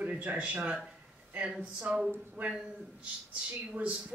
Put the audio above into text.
Footage I shot. And so when she was